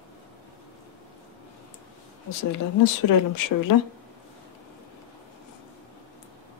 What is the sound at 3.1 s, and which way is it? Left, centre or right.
Speech, left.